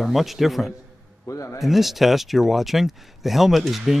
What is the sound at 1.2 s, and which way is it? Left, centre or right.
Speech, left.